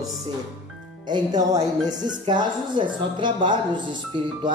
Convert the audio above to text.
Você. Então, aí nesses casos, é só trabalhos espirituais.